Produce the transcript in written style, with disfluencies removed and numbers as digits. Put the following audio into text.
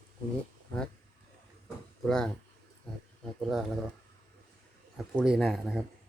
ตรงนี้ mark ตัวล่างนะครับ mark ตัวล่างแล้วก็ mark ปูเล่หน้านะครับ